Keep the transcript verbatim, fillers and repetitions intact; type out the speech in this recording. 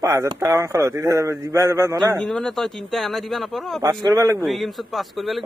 পাঁচ হাজাৰ টকা মান খৰচ দিবা যাবা নোৱাৰা। তিনদিন মানে তই তিনটা এনাই দিবা নাপাৰ। পাছ কৰিব লাগিব। প্ৰিলিমছত পাছ কৰিব লাগিব।